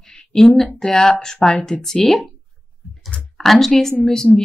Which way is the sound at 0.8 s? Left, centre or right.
Centre.